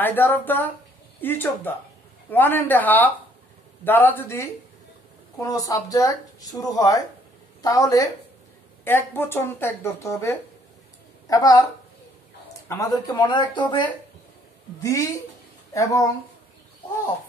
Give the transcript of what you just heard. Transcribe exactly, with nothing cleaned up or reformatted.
Either of the, each of the, one and half দ্বারা যদি কোনো সাবজেক্ট শুরু হয়, তাহলে এক বচন ট্যাগ ধরতে হবে। এবার আমাদেরকে মনে রাখতে হবে দি এবং অফ।